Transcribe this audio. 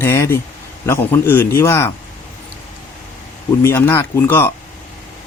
ท้ดิแล้วของคนอื่นที่ว่า คุณมีอำนาจคุณก็